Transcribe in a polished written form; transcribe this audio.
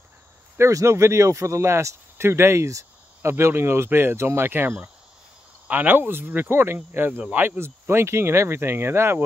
There was no video for the last 2 days of building those beds on my camera. I know it was recording, the light was blinking and everything, and that